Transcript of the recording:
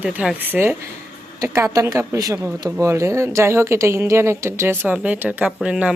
থাকছে, এটা কাতান কাপড় সম্ভবত বলে। যাই হোক, এটা ইন্ডিয়ান একটা ড্রেস হবে। এটার কাপড়ের নাম।